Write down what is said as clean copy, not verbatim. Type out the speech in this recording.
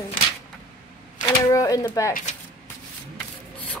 And I wrote in the back.